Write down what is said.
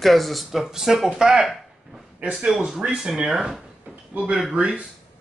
Because it's the simple fact, it still was grease in there, a little bit of grease.